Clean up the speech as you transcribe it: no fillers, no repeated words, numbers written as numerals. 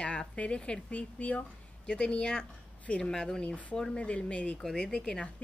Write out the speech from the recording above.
A hacer ejercicio. Yo tenía firmado un informe del médico desde que nací.